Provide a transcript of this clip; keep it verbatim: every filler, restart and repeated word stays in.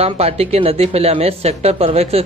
Party के नदी फैला में सेक्टर पर्यवेक्षक।